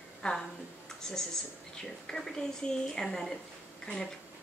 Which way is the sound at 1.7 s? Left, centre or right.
Centre.